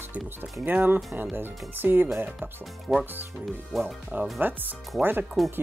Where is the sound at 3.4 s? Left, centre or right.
Centre.